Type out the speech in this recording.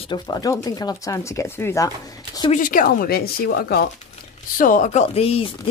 Stuff, but I don't think I'll have time to get through that. So we just get on with it and see what I got. So I got these.